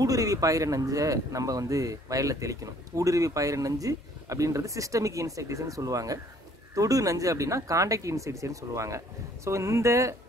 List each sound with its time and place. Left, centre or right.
0.0 s speech: right